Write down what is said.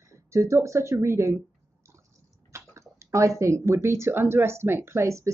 To adopt such a reading, I think, would be to underestimate play's